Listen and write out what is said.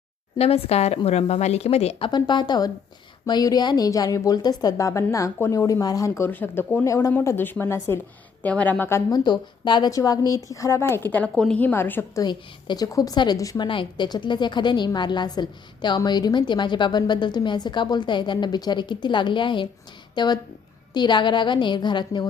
नमस्कार, मुरंबा मालिकेमध्ये आपण पाहत आहोत मयुरी आणि जान्हवी बोलत असतात, बाबांना कोण एवढी मारहाण करू शकतं, कोण एवढा मोठा दुश्मन असेल? तेव्हा रमाकांत म्हणतो, दादाची वागणी इतकी खराब आहे की त्याला कोणीही मारू शकतोय, त्याचे खूप सारे दुश्मन आहेत, त्याच्यातल्याच एखाद्याने मारला असेल. तेव्हा मयुरी म्हणते, माझ्या बाबांबद्दल तुम्ही असं का बोलताय, त्यांना बिचारे किती लागले आहे. तेव्हा ती रागारागाने घरात निघून.